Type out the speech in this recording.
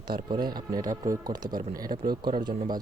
তারপরে আপনি এটা প্রয়োগ করতে পারবেন। এটা প্রয়োগ করার জন্য।